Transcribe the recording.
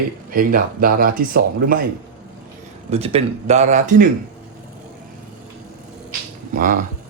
เพลงดาบดาราที่สองหรือไม่ หรือจะเป็นดาราที่หนึ่ง มา